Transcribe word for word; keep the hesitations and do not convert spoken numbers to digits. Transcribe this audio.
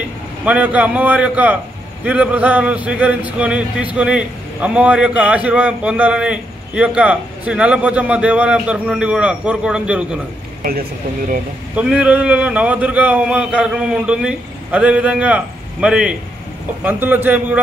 మన యొక్క అమ్మవారి యొక్క తీర్థప్రసాదాలను స్వీకరించుకొని తీసుకొని అమ్మవారి యొక్క ఆశీర్వాదం పొందాలని ఈ యొక్క శ్రీ నల్లపోచమ్మ దేవాలయం తరఫు నుండి కూడా కోరుకోవడం జరుగుతున్నది. తొమ్మిది రోజులు తొమ్మిది రోజులలో నవదుర్గా హోమ కార్యక్రమం ఉంటుంది. అదేవిధంగా మరి పంతుల చేపు కూడా.